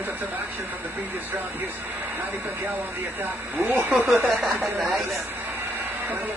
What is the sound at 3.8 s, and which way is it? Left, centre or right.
Speech, right.